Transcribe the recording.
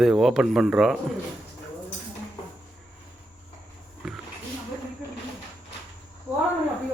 Open பண்ணுறோம்.